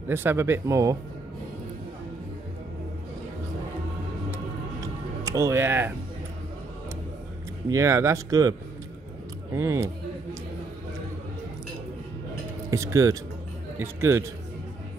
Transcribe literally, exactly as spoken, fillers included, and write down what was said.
Let's have a bit more. Oh yeah. Yeah, that's good. Mm. It's good. It's good.